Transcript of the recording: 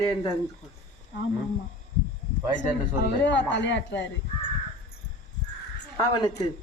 என்று அறிந்து கொள். ஆமா ஆமா. வாய் திறந்து சொல்லு. அவரு தலையாட்டுறாரு. அவனுக்கு.